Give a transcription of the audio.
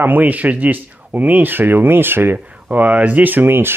Мы еще здесь уменьшили, уменьшили, здесь уменьшили.